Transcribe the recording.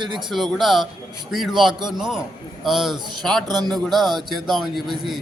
అథ్లెటిక్స్లో కూడా speed వాక్ను, short run కూడా చేద్దామని చెప్పేసి.